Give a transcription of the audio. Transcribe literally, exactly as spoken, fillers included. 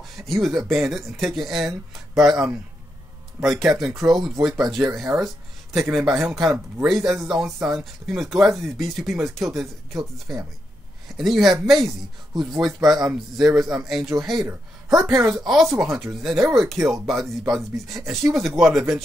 He was abandoned and taken in by um by Captain Crow, who's voiced by Jared Harris. Taken in by him, kind of raised as his own son. He must go after these beasts who pretty much killed his killed his family. And then you have Maisie, who's voiced by um Zara's um Angel Hader. Her parents also were hunters, and they were killed by these by these beasts. And she wants to go out on an adventure.